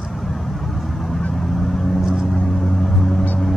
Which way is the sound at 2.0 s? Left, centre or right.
Centre.